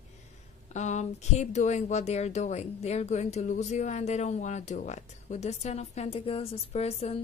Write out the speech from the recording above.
keep doing what they are doing. They are going to lose you and they don't want to do it. With this Ten of Pentacles, this person